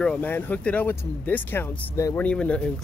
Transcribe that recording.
Man, hooked it up with some discounts that weren't even included.